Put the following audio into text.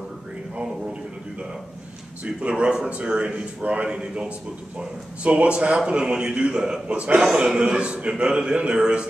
Green. How in the world are you going to do that? So you put a reference area in each variety and you don't split the planter. So what's happening when you do that? What's happening is, embedded in there is